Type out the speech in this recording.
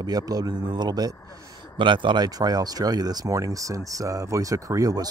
I'll be uploading in a little bit, but I thought I'd try Australia this morning since Voice of Korea was